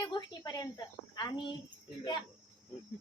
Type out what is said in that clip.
गोष्टीपर्यंत आणि त्या.